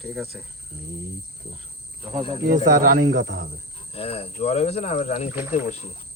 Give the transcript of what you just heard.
ঠিক আছে। এই তো। আর রানিং কথা হবে। হ্যাঁ, জোয়ার হয়ে গেছে না, আবার রানিং খেলতে বসি।